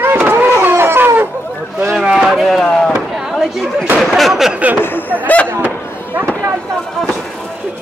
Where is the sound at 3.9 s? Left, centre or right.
Centre.